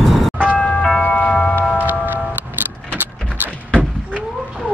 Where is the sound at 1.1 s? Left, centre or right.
Left.